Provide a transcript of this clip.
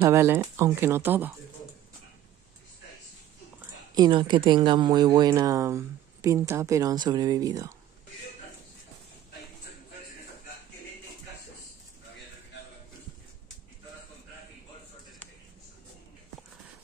Claveles, aunque no todos. Y no es que tengan muy buena pinta, pero han sobrevivido.